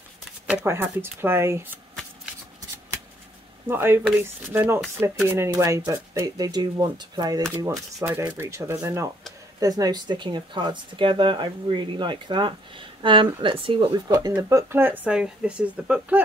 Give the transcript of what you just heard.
They're quite happy to play. Not overly, they're not slippy in any way, but they do want to play. They do want to slide over each other. They're not, there's no sticking of cards together. I really like that. Let's see what we've got in the booklet. So this is the booklet.